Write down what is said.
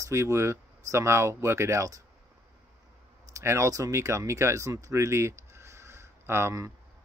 We will somehow work it out. And also Mika. Mika isn't really.